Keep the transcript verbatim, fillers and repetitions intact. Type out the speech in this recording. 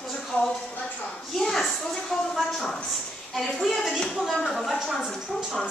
Those are called? Electrons. Yes, those are called electrons. And if we have an equal number of electrons and protons,